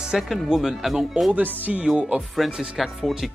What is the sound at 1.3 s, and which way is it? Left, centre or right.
Speech, right.